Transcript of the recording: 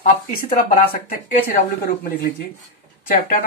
आप इसी तरह बना सकते हैं, HW के रूप में लिख लीजिए। चैप्टर।